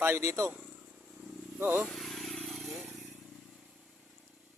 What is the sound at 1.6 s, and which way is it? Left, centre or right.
Speech, right.